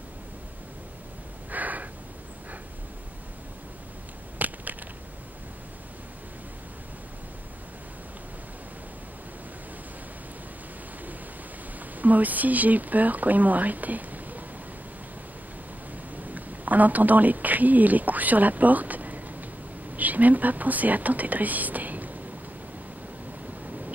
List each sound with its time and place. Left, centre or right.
1.5 s a sound: right
4.4 s crushing: right
11.8 s speech: right
16.2 s speech: right